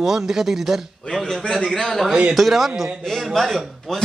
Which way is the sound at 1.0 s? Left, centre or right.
Left.